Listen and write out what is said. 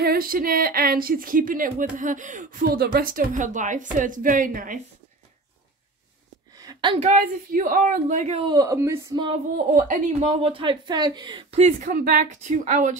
Cherishing it, and she's keeping it with her for the rest of her life, so it's very nice. And guys, if you are a LEGO Miss Marvel or any Marvel type fan, please come back to our